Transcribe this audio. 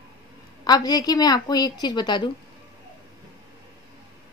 अब देखिए मैं आपको एक चीज़ बता दूं।